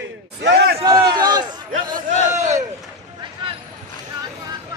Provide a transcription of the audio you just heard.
Yes, sir.